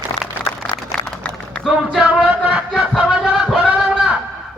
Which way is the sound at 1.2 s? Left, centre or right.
Left.